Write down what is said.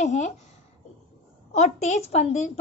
हैं और तेज।